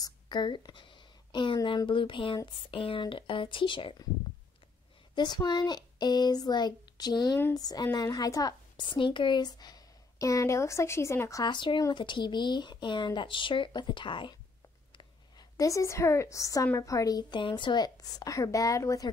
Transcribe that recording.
Skirt and then blue pants and a t-shirt. This one is like jeans and then high top sneakers, and it looks like she's in a classroom with a TV and that shirt with a tie. This is her summer party thing, so it's her bed with her